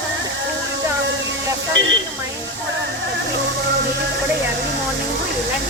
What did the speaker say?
కూల్గా ప్రశాంతంగా మైండ్ కూడా ఉంటుంది. మీరు కూడా ఎర్లీ మార్నింగ్ ఇలాంటి.